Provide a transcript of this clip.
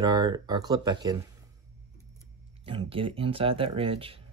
Get our clip back in and get it inside that ridge.